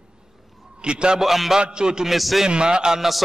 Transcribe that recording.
Kitabu ambacho tumesema.